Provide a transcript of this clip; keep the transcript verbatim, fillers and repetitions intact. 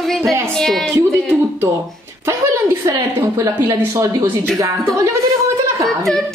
Presto, chiudi tutto. Fai quella indifferente con quella pila di soldi così gigante. Voglio vedere come te la cavi.